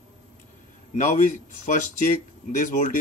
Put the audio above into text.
Now we first check this voltage.